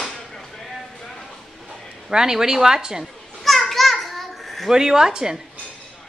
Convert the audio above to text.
Ronnie, what are you watching? What are you watching?